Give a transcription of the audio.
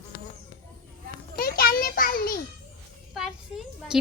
তুই কেমনে পারলি? পারছি। কি?